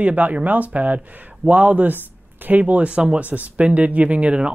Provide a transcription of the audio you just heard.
About your mouse pad while this cable is somewhat suspended, giving it an